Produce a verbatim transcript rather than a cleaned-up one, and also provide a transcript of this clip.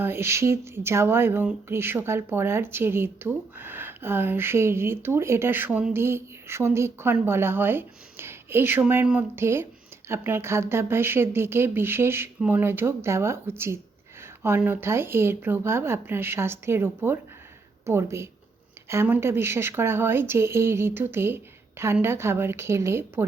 শীত যাওয়া এবং গ্রীষ্মকাল পড়ার যে ঋতু, সেই ঋতুর এটা সন্ধি সন্ধিক্ষণ বলা হয়। এই সময়ের মধ্যে আপনার খাদ্যাভ্যাসের দিকে বিশেষ মনোযোগ দেওয়া উচিত, অন্যথায় এর প্রভাব আপনার স্বাস্থ্যের উপর পড়বে। এমনটা বিশ্বাস করা হয় যে এই ঋতুতে ঠান্ডা খাবার খেলে।